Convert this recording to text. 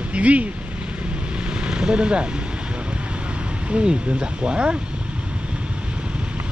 Tivi. Cái đơn giản. Ừ, đơn giản quá.